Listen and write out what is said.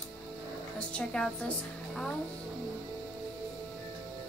Let's check out this house.